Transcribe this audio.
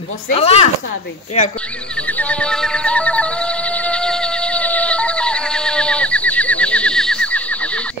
Vocês que não sabem.